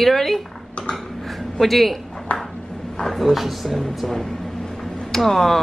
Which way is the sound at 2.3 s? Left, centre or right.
Left.